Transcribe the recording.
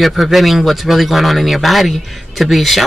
You're preventing what's really going on in your body to be shown.